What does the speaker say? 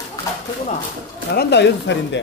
태곤아, 잘한다, 6살인데.